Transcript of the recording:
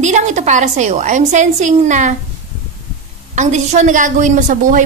Hindi lang ito para sa'yo. I'm sensing na ang desisyon na gagawin mo sa buhay